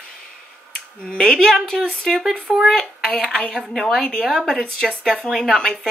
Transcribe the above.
Maybe I'm too stupid for it. I have no idea, but it's just definitely not my thing.